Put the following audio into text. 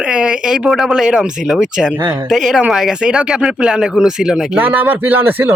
এই বউটা বলে এরম ছিল, বুঝছেন? হ্যাঁ। তো এরম হয়ে গেছে, এটাও কি আপনার প্ল্যানে কোনো ছিল নাকি? না না, আমার প্ল্যানে ছিল।